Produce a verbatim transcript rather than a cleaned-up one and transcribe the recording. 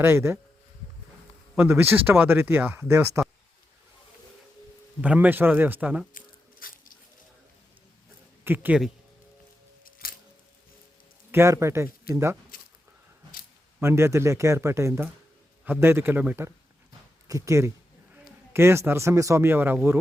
ಇದೆ. ಒಂದು ವಿಶಿಷ್ಟವಾದ ರೀತಿಯ ದೇವಸ್ಥಾನ, ಬ್ರಹ್ಮೇಶ್ವರ ದೇವಸ್ಥಾನ, ಕಿಕ್ಕೇರಿ, ಕೆ ಆರ್ ಪೇಟೆಯಿಂದ, ಮಂಡ್ಯ ಜಿಲ್ಲೆಯ ಕೆ ಆರ್ ಪೇಟೆಯಿಂದ ಹದಿನೈದು kilometre Kikkeri, K S ನರಸಿಂಹಸ್ವಾಮಿಯವರ ಊರು.